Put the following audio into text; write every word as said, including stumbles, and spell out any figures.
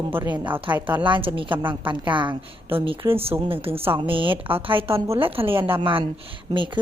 บริเวณอ่าวไทยตอนล่างจะมีกำลังปานกลาง โดยมีคลื่นสูง หนึ่งถึงสอง เมตรอ่าวไทยตอนบนและทะเลอันดามันมีคลื่น